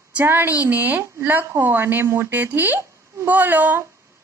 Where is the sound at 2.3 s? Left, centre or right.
Right.